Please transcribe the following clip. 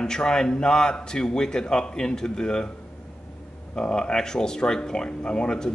I'm trying not to wick it up into the actual strike point. I want it to